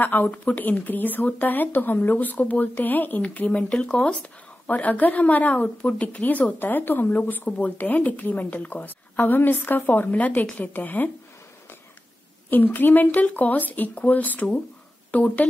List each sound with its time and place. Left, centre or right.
0.0 s speech: left
12.4 s speech: left